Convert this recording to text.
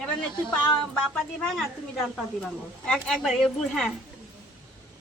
এবার নে, তুই পা বা পা দিয়ে ভাঙ আর তুমি ডান পা দিয়ে ভাঙো। একবার হ্যাঁ।